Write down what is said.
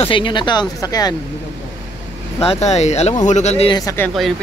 Sa inyo na to ang sasakyan. Batay, alam mo, hulugan din ang sasakyan ko.